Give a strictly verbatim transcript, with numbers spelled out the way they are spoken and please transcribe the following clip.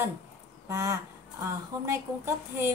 Và à, hôm nay cung cấp thêm.